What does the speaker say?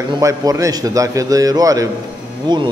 Nu mai pornește, dacă dă eroare, 1,